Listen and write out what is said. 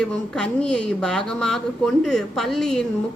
கன்னியை பாகமாக கொண்டு பள்ளியின்.